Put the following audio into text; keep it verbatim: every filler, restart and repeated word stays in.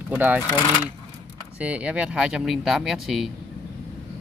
Của đài Sony xê ép ét hai trăm lẻ tám S.